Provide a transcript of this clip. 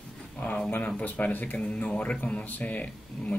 Bueno, pues parece que no reconoce.